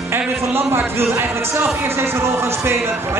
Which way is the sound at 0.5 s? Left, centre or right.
Right.